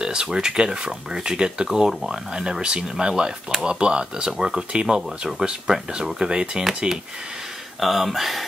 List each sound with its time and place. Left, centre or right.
0.0 s speech: centre
1.9 s speech: centre
2.6 s speech: right
6.2 s speech: right
7.8 s speech: centre